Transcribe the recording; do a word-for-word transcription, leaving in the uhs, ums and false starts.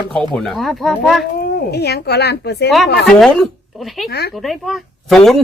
เขาพุ่นน่ะ พอพอพอ อีหยังก็ล้านเปอร์เซ็นต์ พอมา ศูนย์ ตัวใดตัวใดพ่อ ศูนย์